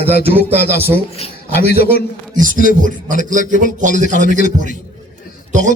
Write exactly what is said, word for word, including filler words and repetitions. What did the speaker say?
যারা যুবক তারা আসো, আমি যখন স্কুলে পড়ি, মানে কেবল কলেজে কানামিকেলে পড়ি, তখন।